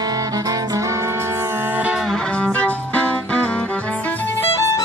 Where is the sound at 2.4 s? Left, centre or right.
Centre.